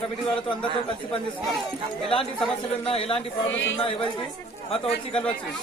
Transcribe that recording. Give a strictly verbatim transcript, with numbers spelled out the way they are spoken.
Committee వాళ్ళతో అందరితో కలిసి పనిచేస్తున్నాం. ఎలాంటి సమస్యలు ఉన్నా, ఎలాంటి ప్రాబ్లమ్స్ ఉన్నా ఎవరికి మాతో వచ్చి కలవచ్చు.